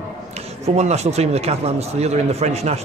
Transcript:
From one national team in the Catalans to the other in the French national.